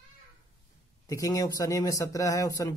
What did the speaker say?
देखेंगे option A में 17 है, ऑप्शन।